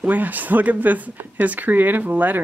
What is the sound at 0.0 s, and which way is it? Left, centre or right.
Speech, right.